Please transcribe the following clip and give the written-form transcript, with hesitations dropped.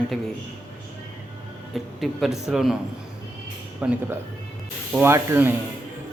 ఇలాంటివి ఎట్టి పరిస్థితుల్లోనూ పనికిరాదు. వాటిని.